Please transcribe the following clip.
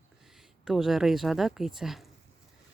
Тоже рижа, да, киця?